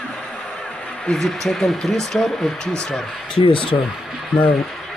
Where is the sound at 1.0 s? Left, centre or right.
Centre.